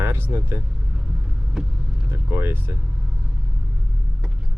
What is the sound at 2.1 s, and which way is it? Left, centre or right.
Vehicle, right.